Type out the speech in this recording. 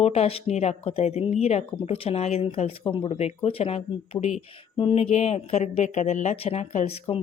ಲೋಟ ಅಷ್ಟು ನೀರು ಹಾಕ್ಕೋತಾ ಇದ್ದೀನಿ. ನೀರು ಹಾಕ್ಕೊಂಬಿಟ್ಟು ಚೆನ್ನಾಗಿ ಇದನ್ನು ಕಲಿಸ್ಕೊಂಬಿಡ್ಬೇಕು. ಚೆನ್ನಾಗಿ ಪುಡಿ ನುಣ್ಣಗೆ ಕರಗಬೇಕು, ಅದೆಲ್ಲ ಚೆನ್ನಾಗಿ.